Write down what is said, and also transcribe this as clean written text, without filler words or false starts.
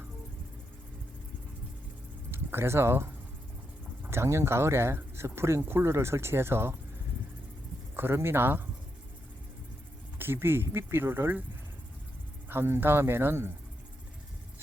그래서 작년 가을에 스프링클러를 설치해서 거름이나 기비, 밑비료를 한 다음에는.